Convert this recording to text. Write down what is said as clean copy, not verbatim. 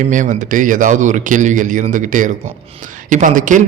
வந்துட்டு ஏதாவது ஒரு கேள்விகள் இருந்துக்கிட்டே இருக்கும். இப்போ அந்த கேள்வி.